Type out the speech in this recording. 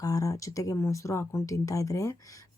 ಖಾರ ಜೊತೆಗೆ ಮೊಸರು ಹಾಕ್ಕೊಂಡು ತಿಂತಾಯಿದ್ರೆ.